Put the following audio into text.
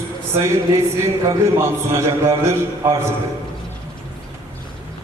Sayın Nesrin Kakırman sunacaklardır. Arz ederim.